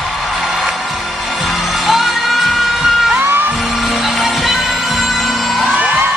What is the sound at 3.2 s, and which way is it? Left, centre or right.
Music, right.